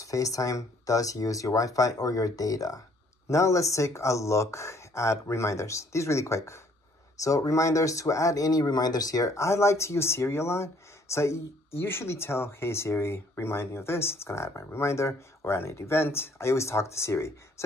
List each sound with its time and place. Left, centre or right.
0.0 s speech: left